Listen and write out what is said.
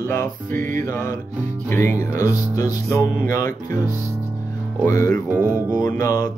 Alla fyrar kring höstens långa kust och hur vågorna.